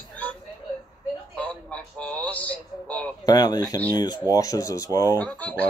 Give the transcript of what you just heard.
Apparently you can use washers as well.